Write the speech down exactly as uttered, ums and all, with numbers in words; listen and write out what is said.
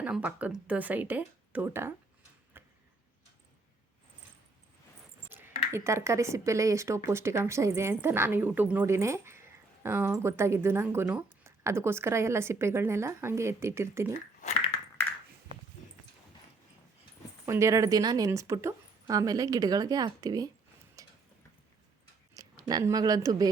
ನಮ್ಮ ಪಕ್ಕದ ಸೈಟೇ ತೋಟ. ಈ ತರಕಾರಿ ಸಿಪ್ಪೆಲೇ ಎಷ್ಟೋ ಪೌಷ್ಟಿಕಾಂಶ ಇದೆ ಅಂತ ನಾನು ಯೂಟ್ಯೂಬ್ ನೋಡಿನೇ ಗೊತ್ತಾಗಿದ್ದು ನನಗೂ. ಅದಕ್ಕೋಸ್ಕರ ಎಲ್ಲ ಸಿಪ್ಪೆಗಳನ್ನೆಲ್ಲ ಹಾಗೆ ಎತ್ತಿಟ್ಟಿರ್ತೀನಿ. ಒಂದೆರಡು ದಿನ ನೆನೆಸ್ಬಿಟ್ಟು ಆಮೇಲೆ ಗಿಡಗಳಿಗೆ ಹಾಕ್ತೀವಿ. ನನ್ನ ಮಗಳಂತೂ.